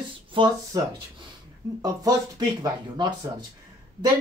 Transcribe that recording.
First surge, first peak value, not surge. Then